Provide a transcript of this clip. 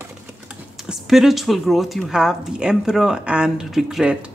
Spiritual growth, you have the Emperor and regret.